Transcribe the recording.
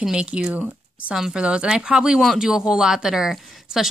Can make you some for those. And I probably won't do a whole lot that are special.